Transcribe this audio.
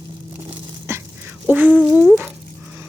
โอ้โห